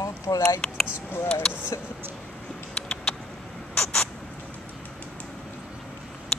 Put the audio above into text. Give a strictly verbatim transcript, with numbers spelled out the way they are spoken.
Polite squares.